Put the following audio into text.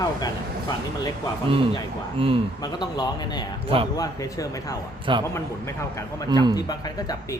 ท่ากันอะฝั่งนี้มันเล็กกว่าฝั่งนี้มันใหญ่กว่า อืม มันก็ต้องร้องแน่ๆ ครับ ว่า pressure ไม่เท่าอ่ะ ครับ เพราะมันหมุนไม่เท่ากันเพราะมันจับ อืม ที่บางคันก็จับปีก